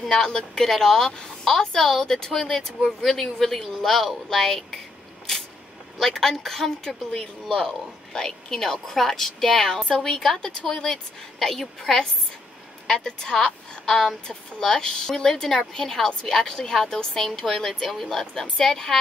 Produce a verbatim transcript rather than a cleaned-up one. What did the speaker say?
Not look good at all. Also, the toilets were really, really low, like, like uncomfortably low, like, you know, crotch down. So we got the toilets that you press at the top um, to flush. We lived in our penthouse. We actually had those same toilets and we loved them. Said had